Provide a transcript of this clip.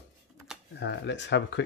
Let's have a quick